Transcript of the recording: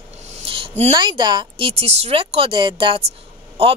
Neither it is recorded that.